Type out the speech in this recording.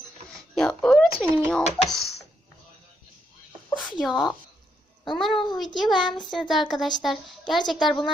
Ya öğretmenim ya. Of. Of ya. Umarım bu videoyu beğenmişsiniz arkadaşlar. Gerçekten bunlar.